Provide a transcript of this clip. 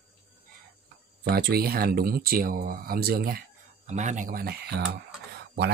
Và chú ý hàn đúng chiều âm dương nhé. Mát này các bạn này. Bỏ.